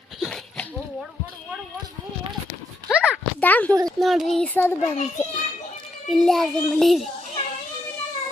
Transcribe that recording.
Dam ನೋಡ್ರಿ, ಈ ಸದ್ ಬಂತು. ಇಲ್ಲೇ ಅದು ಮನೆ.